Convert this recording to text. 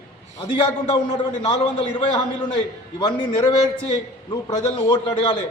అది కాకుండా ఉన్నటువంటి 420 హామీలు ఉన్నాయి. ఇవన్నీ నెరవేర్చి నువ్వు ప్రజలను ఓట్లు అడగాలి.